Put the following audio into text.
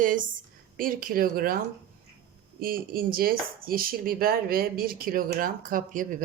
1 kilogram ince yeşil biber ve 1 kilogram kapya biber.